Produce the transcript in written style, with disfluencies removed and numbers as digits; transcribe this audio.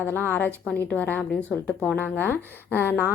அதெல்லாம் ஆராய்ச்சி பண்ணிட்டு வரேன் அப்படின்னு சொல்லிட்டு போனாங்க. நான்.